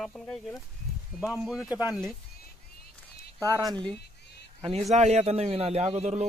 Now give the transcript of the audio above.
आपण काय केलं, बांबू विकत आणले, तार आणली आणि ही जाळी आता नवीन आली. अगोदर लोक.